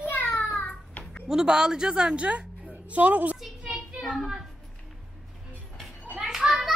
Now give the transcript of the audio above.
Bunu bağlayacağız amca. Sonra.